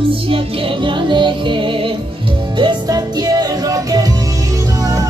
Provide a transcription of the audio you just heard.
Que me aleje de esta tierra querida.